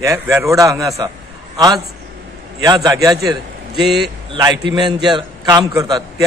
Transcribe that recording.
हे वेरोडा हांगा आसा. आज ह्या जाग्याचेर जे लायटीमॅन जे काम करतात ते.